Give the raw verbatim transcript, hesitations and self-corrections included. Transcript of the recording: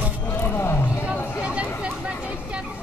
siedemset dwadzieścia.